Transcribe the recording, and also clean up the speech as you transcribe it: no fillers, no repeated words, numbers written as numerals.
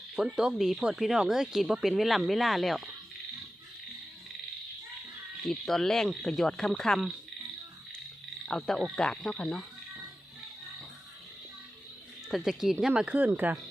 ฝนตกดีโพดพี่น้องเอ้ย กรีดบ่เป็นเวล่ำเวลาแล้ว กรีดตอนแลงก็หยอดค่ำๆ เอาแต่โอกาสเนาะค่ะเนาะ ถ้าจะกรีดยามมื้อคืนก็